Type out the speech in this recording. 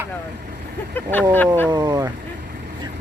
เลย โอ้ย